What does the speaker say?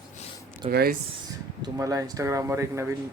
तर गाईस, तुम्हाला इंस्टाग्रामवर एक नवीन.